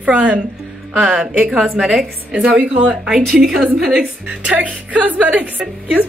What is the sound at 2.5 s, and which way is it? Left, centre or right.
Speech, centre.